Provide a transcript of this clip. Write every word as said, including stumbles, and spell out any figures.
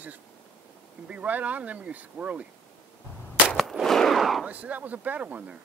Just can be right on and then be squirrely. I see that was a better one there.